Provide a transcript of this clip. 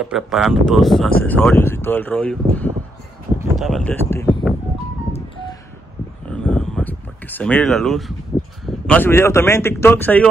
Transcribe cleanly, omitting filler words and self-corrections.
Preparando todos sus accesorios y todo el rollo. Aquí estaba el de este. Nada más para que se mire la luz. No hace videos también en TikTok ahí.